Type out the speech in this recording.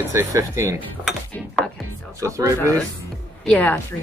I'd say 15. Okay, so three of these? Yeah, three.